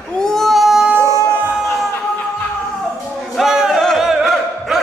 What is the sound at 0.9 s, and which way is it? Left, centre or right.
Music, right.